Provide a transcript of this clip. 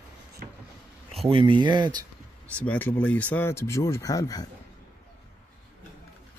الخويميات سبعة البليصات بجوج بحال بحال.